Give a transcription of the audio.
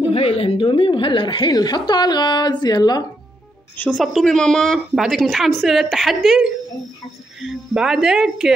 وهي الاندومي، وهلا رحين نحطه على الغاز. يلا شو فطومي ماما، بعدك متحمسة للتحدي؟ بعدك.